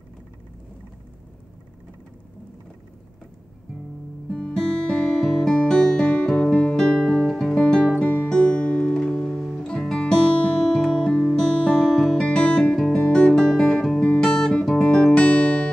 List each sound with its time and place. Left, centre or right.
4.3 s music: centre
8.0 s music: left
8.3 s music: centre
9.3 s music: centre
13.7 s music: centre
14.0 s music: centre